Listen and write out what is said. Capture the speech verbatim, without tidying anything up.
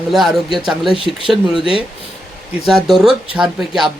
चांगलं आरोग्य, चांगलं शिक्षण मिळू दे. तिचा दररोज छानपैकी.